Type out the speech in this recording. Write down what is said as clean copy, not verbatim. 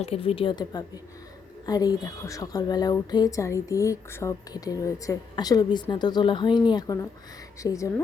কালকের ভিডিওতে পাবে। আর এই দেখো সকালবেলা উঠে চারিদিক সব ঘেটে রয়েছে। আসলে বিছনা তো তোলা হয়নি এখনও, সেই জন্য।